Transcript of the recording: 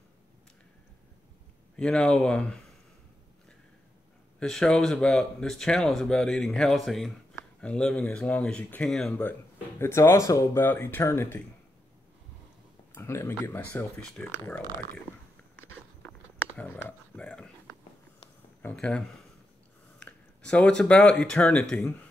You know, this channel is about eating healthy and living as long as you can, but it's also about eternity. Let me get my selfie stick where I like it. How about that? Okay. So it's about eternity.